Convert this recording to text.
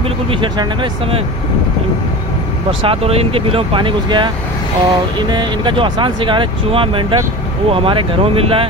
बिल्कुल भी छेड़छाड़ न करें। इस समय बरसात हो रही है, इनके बिलों में पानी घुस गया है और इनका जो आसान शिकार है चूहा, मेंढक, वो हमारे घरों में मिल रहा है।